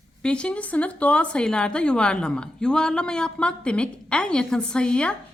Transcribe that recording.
5. sınıf doğal sayılarda yuvarlama. Yuvarlama yapmak demek en yakın sayıya